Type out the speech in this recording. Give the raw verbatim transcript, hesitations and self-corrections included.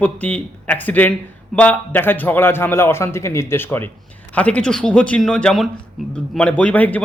বিপত্তি, অ্যাক্সিডেন্ট বা দেখা ঝগড়া, ঝামেলা, অশান্তিকে নির্দেশ করে। হাতে কিছু শুভ চিহ্ন, যেমন মানে বৈবাহিক জীবন।